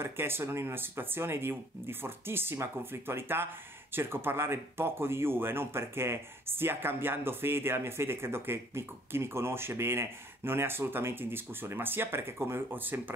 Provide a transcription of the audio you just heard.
Perché sono in una situazione di fortissima conflittualità, cerco di parlare poco di Juve, non perché stia cambiando fede, la mia fede credo che chi mi conosce bene non è assolutamente in discussione, ma sia perché, come ho sempre